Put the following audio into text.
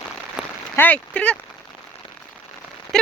హೇ, తిరుగు.